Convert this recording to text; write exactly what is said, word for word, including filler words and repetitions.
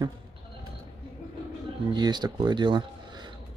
Есть такое дело.